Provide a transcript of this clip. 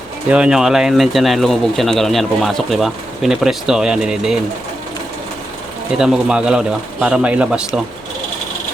Yun, yung alignment niya na lumubog siya ng gano'n yan, pumasok, di ba? Pinipress to, yan, dinidiin. Kita mo gumagalaw, di ba? Para mailabas to.